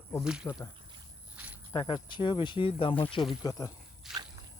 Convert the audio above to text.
অভিজ্ঞতা। টাকার চেয়েও বেশি দাম হচ্ছে অভিজ্ঞতা।